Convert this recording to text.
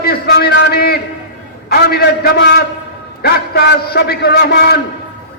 ইসলামীর আমিরের জামাত ডাক্তার শফিকুর রহমান।